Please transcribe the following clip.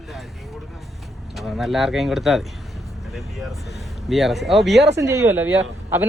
അപ്പോൾ നല്ല ആർക്കെങ്കിലും കൊടുത്താൽ മതി. BRS. ഓ, BRSും ചെയ്യുമല്ലോ. BR.